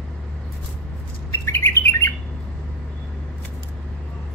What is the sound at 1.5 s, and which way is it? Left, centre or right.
Bird, left.